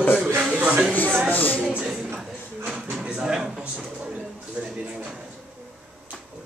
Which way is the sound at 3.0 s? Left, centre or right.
Centre.